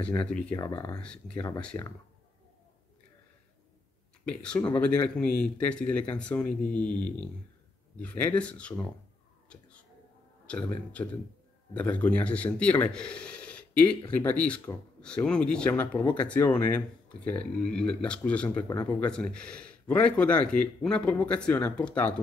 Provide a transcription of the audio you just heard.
Immaginatevi in che roba siamo. Beh, se uno va a vedere alcuni testi delle canzoni di Fedez, cioè, c'è da vergognarsi a sentirle. E ribadisco, se uno mi dice è una provocazione, perché la scusa è sempre quella, una provocazione, vorrei ricordare che una provocazione ha portato